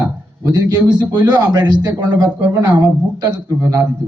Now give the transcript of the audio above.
ওদিন কেউ কিছু কইলো আমরা এটার সাথে কর্ণপাত করবো না, আমার ভোটটা যতটুকু না দিতে।